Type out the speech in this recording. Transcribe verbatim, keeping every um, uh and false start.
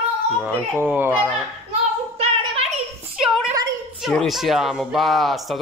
No, ancora. No, puttana, Maurizio, Maurizio. Ci risiamo, basta.